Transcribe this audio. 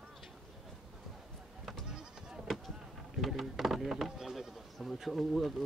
ले जा, ले जा। अब।